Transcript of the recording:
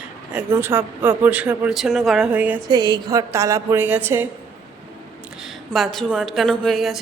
একদম সব পরিষ্কার পরিচ্ছন্ন করা হয়ে গেছে। এই ঘর তালা পড়ে গেছে, বাথরুম আটকানো হয়ে গেছে।